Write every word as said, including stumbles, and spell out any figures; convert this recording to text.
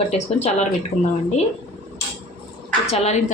పట్టేసుకొని చల్లార పెట్టుకుందామండి. చల్లారిన.